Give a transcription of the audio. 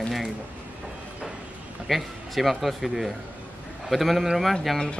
Gitu. Oke, simak terus videonya. Buat teman-teman rumah, jangan lupa.